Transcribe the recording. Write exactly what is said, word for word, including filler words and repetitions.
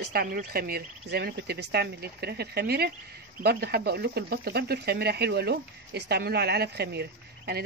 استعملوا الخميره زي ما أنا كنت بستعمل للفراخ الخميره، برضو حابة أقول لكم البط برضو الخميره حلوة له، استعملوا على العلف خميره. أنا.